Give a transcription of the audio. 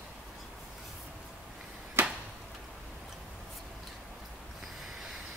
(no speech)